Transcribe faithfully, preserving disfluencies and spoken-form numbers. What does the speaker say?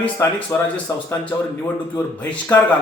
स्थानिक स्वराज्य संस्थांच्यावर निवडणुकीवर बहिष्कार घाला.